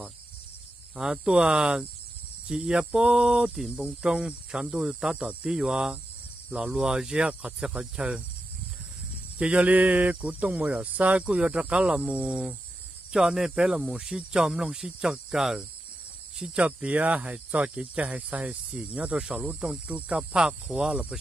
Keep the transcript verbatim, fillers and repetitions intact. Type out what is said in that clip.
À tua chỉ ia bó tìm bông trong chẳng tu ta tỏ tí wa lò lùa ria khó sẽ khó chơi chỉ giờ li cú tông mùa xa cú giờ cho cá là mù cho nên bé là mù xí chom long xí cho cờ xí cho bia hay cho cái cha hay sai xì nhớ tôi sợ lúc trong chú cá phá khóa là.